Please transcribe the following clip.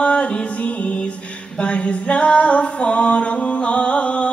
Disease by his love for Allah.